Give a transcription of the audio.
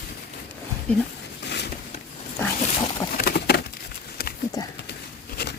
พี่น้อง ตาเห็ดเผาะก่อน นี่จ้ะ